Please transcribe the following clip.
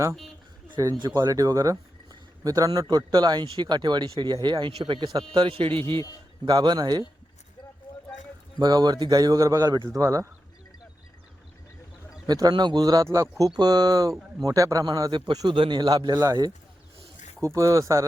शेळींची quality वगैरे. मित्रांनो, total 80 Kathiawadi शेळी आहे. 80पैकी 70 शेळी ही गाभण आहे. बघा, वरती गाई वगैरे बघायला भेटेल तुम्हाला. मित्रांनो, गुजरातला खूप मोठ्या प्रमाणात पशुधन हे लाभलेलं आहे. खूप सारं.